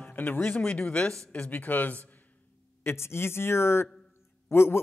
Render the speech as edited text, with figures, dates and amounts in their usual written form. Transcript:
And the reason we do this is because it's easier.